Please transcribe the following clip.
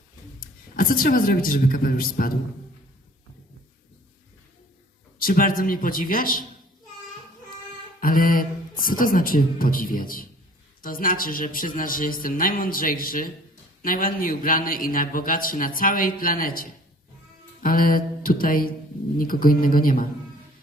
A co trzeba zrobić, żeby kapelusz spadł? Czy bardzo mnie podziwiasz? Ale co to znaczy podziwiać? To znaczy, że przyznasz, że jestem najmądrzejszy, najładniej ubrany i najbogatszy na całej planecie. Ale tutaj nikogo innego nie ma.